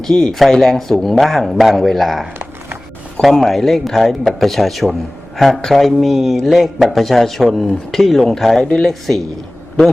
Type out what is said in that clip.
ที่ไฟแรงสูงบ้างบางเวลา ความหมายเลขท้ายบัตรประชาชน หากใครมีเลขบัตรประชาชนที่ลงท้ายด้วยเลข 4 ดวง